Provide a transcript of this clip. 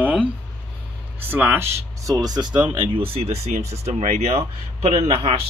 /solar system, and you will see the same system right here. Put in the hash.